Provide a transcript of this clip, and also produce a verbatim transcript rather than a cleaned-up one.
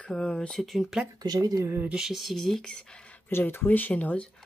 Euh, c'est une plaque que j'avais de, de chez Sizzix, que j'avais trouvée chez Noz.